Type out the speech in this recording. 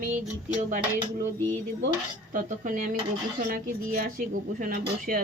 আমি দ্বিতীয়বারে এগুলো দিয়ে দিব। ততক্ষণে আমি গোপুসোনাকে দিয়ে আসি। গোপুসোনা বসে।